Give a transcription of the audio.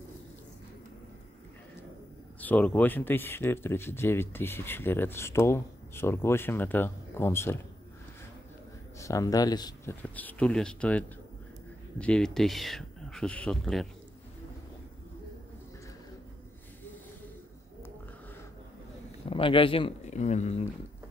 48 тысяч лир, 39 тысяч лир. Это стол, 48 это консоль. Сандали, этот стулья стоит 9600 лир. Магазин.